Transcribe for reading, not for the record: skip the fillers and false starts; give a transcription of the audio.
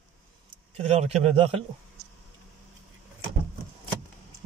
كذا الآن ركبنا داخل.